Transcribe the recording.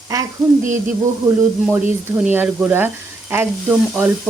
এখন দিয়ে দিব হলুদ, মরিচ, ধনিয়ার গুঁড়া, একদম অল্প।